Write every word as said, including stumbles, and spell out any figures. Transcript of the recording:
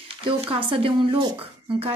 De o casă, de un loc în care